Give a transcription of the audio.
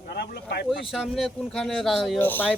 ওই সামনে কোনখানে পাইপ।